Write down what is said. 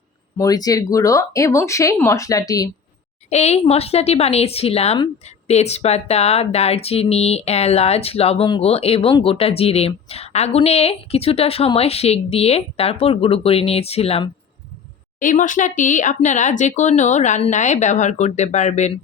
মরিচের গুঁড়ো এবং সেই মশলাটি। এই মশলাটি বানিয়েছিলাম তেজপাতা, দারচিনি, এলাচ, লবঙ্গ এবং গোটা জিরে। আগুনে কিছুটা সময় সেক দিয়ে তারপর গুঁড়ো করে নিয়েছিলাম। এই মশলাটি আপনারা যে কোনো রান্নায় ব্যবহার করতে পারবেন।